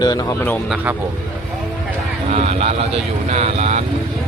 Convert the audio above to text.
ดินนครพนมนะครับผม ร้านเราจะอยู่หน้าร้าน